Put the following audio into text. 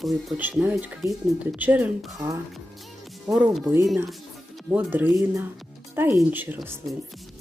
Коли починають квітнути черемха, горобина, модрина та інші рослини.